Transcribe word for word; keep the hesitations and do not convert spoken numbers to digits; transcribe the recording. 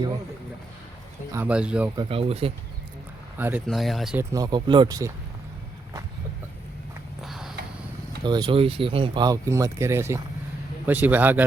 આ બાજુ જો કંઈક આવું છે. આ રીતના અહીંયા આ શેઠનો આખો પ્લોટ છે. તો હવે જોઈ છે શું ભાવ કિંમત કરે છે, પછી ભાઈ આગળ.